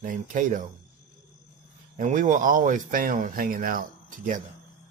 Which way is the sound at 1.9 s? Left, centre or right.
Right.